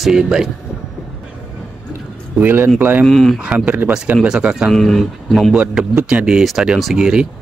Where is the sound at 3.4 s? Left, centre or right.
Centre.